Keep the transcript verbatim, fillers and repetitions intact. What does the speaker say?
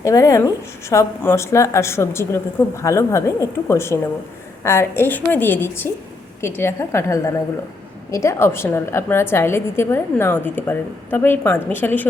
এবারে আমি সব মশলা আর সবজিগুলোকে খুব ভালোভাবে একটু কষিয়ে নেব। আর এই সময় দিয়ে দিচ্ছি কেটে রাখা কাঁঠাল দানাগুলো। এটা অপশনাল, আপনারা চাইলে দিতে পারেন, নাও দিতে পারেন। তবে এই পাঁচমিশালি।